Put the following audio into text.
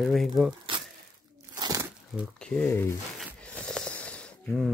Here we go. Okay.